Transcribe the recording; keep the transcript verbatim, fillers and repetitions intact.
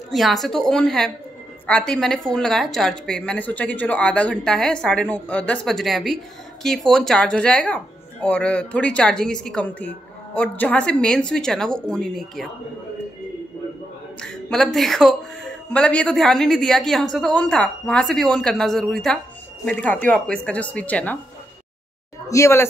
यहाँ से तो ऑन है, आते ही मैंने फ़ोन लगाया चार्ज पे। मैंने सोचा कि चलो आधा घंटा है, साढ़े नौ दस बज रहे हैं अभी, कि फ़ोन चार्ज हो जाएगा, और थोड़ी चार्जिंग इसकी कम थी। और जहाँ से मेन स्विच है ना वो ऑन ही नहीं किया। मतलब देखो, मतलब ये तो ध्यान ही नहीं दिया कि यहाँ से तो ऑन था, वहाँ से भी ऑन करना ज़रूरी था। मैं दिखाती हूँ आपको इसका जो स्विच है ना, ये वाला।